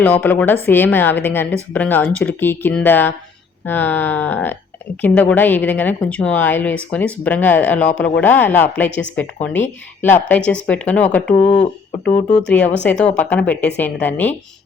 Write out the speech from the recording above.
లోపల కూడా సేమ్ ఆ విధంగా అంటే శుభ్రంగా అంచులకి కింద కూడా ఈ విధంగానే కొంచెం ఆయిల్ వేసుకొని శుభ్రంగా లోపల కూడా అలా అప్లై చేసి పెట్టుకోండి. ఇలా అప్లై చేసి పెట్టుకొని ఒక 2 to 3 hours అయితే ఒక పక్కన పెట్టేసేయండి దాన్ని.